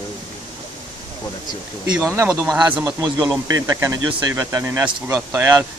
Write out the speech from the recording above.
korrekciót. Így van, Nem adom a házamat mozgalom pénteken egy összejövetelén ezt fogadta el.